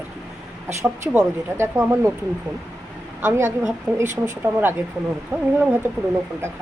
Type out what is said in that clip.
আর কি। আর সবচেয়ে বড় যেটা, দেখো আমার নতুন ফোন, আমি আগে ভাবতাম এই সমস্যাটা আমার আগের ফোনও হতো, আমি ভাবলাম হয়তো পুরোনো ফোনটা।